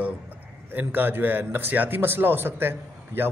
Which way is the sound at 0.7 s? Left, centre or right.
Right.